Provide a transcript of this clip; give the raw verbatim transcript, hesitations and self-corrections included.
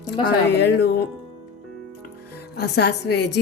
ಆ ಎಳ್ಳು, ಆ ಸಾಸಿವೆ.